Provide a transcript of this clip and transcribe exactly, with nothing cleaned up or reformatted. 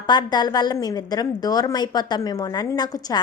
అపార్థాల వల్ల మేమిద్దరం దూరం అయిపోతామేమోనని నాకు చాలా.